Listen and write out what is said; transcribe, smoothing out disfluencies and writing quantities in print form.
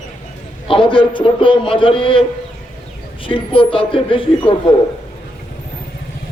আমাদের ছোট মাঝারি শিল্প তাতে বেশি করব।